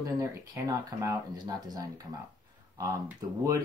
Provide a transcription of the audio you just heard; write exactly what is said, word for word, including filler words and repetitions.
In there, it cannot come out and is not designed to come out. Um, the wood